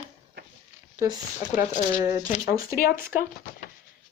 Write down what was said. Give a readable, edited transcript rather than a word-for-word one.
To jest akurat część austriacka.